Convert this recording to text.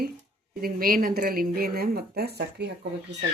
ಇದಕ್ಕೆ ಮೇನ್ ಅಂದ್ರೆ ಲಿಂಬೆನ ಮತ್ತು ಸಕ್ರೆ ಹಾಕ್ಕೋಬೇಕ್ರಿ ಸ್ವಲ್ಪ.